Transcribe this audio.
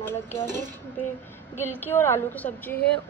लग गया है। गिलकी और आलू की सब्जी है।